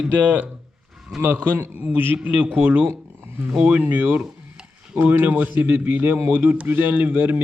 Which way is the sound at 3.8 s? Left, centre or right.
Right.